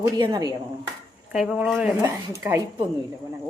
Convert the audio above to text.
പൊടിയാന്നറിയാമോ? കയ്പ മുളക്. കയ്പൊന്നുമില്ല മോനെ.